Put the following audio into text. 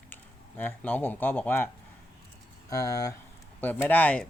นะน้องผมก็บอกว่า เปิดไม่ได้